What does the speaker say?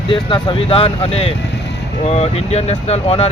દેશના સંવિધાન અને Indian national honour.